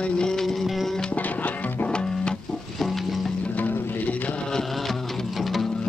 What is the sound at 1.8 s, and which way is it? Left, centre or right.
Music, left.